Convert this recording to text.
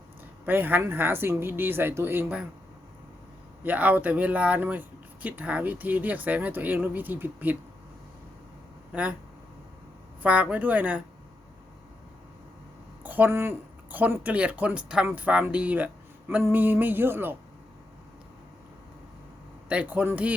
ไปหันหาสิ่งดีๆใส่ตัวเองบ้าง อย่าเอาแต่เวลานี่มาคิดหาวิธีเรียกแสงให้ตัวเองด้วยวิธีผิดๆนะ ฝากไว้ด้วยนะ คนเกลียดคนทำความดีแบบมันมีไม่เยอะหรอก แต่คนที่